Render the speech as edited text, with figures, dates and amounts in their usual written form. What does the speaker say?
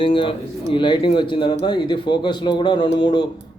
ఈ లైటింగ్ వచ్చిన తర్వాత ఇది ఫోకస్లో కూడా 2-3.